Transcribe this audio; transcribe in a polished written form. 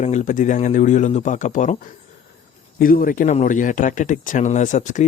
விவரங்கள் பற்றி தாங்க இந்த வீடியோவில் வந்து பார்க்க போகிறோம். இது வரைக்கும் நம்மளுடைய டிராக்டர்டெக் சேனலை சப்ஸ்கிரைப்